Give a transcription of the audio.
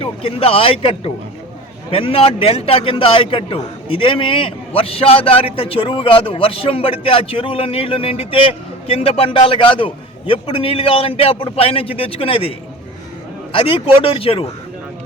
కింద ఆయకట్టు, పెన్నా డెల్టా కింద ఆయకట్టు. ఇదేమి వర్షాధారిత చెరువు కాదు. వర్షం పడితే ఆ చెరువులో నీళ్లు నిండితే కింద పంటాలు కాదు. ఎప్పుడు నీళ్లు కావాలంటే అప్పుడు పైనుంచి తెచ్చుకునేది. అది కోడూరు చెరువు.